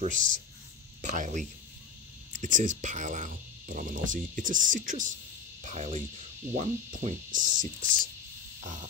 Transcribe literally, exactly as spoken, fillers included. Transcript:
Citrus Paley. It says pale ale, but I'm an Aussie. It's a citrus paley, one point six uh,